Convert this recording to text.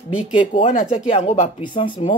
Bikeko wana atiaki yango bapuissance moko.